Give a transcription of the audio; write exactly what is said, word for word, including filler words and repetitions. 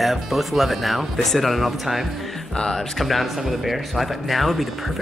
Both love it now. They sit on it all the time. Uh, just come down to some of the bear. So I thought now would be the perfect